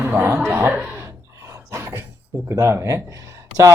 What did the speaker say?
자, 그 다음에. 자,